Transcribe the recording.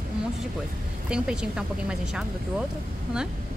Um monte de coisa. Tem um peitinho que tá um pouquinho mais inchado do que o outro, né?